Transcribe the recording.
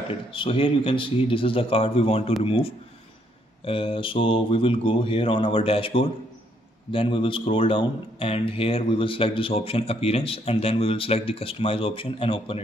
So here you can see this is the card we want to remove. So we will go here on our dashboard, then we will scroll down and here we will select this option appearance, and then we will select the customize option and open it.